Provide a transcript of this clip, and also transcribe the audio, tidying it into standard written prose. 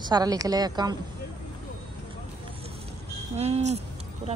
सारा निकलेगा कम। पूरा।